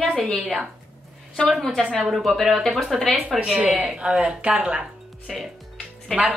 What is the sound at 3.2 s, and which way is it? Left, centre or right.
Speech, right.